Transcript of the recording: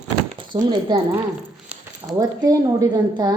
ಸುಮ್ಮನೆ ಇದ್ದಾನಾ? ಅವತ್ತೇ ನೋಡಿದಂಥ.